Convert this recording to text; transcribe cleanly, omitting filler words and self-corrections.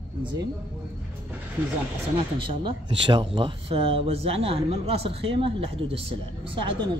زين، في ميزان حسنات ان شاء الله. ان شاء الله. فوزعناها من راس الخيمة لحدود السلع، وساعدونا.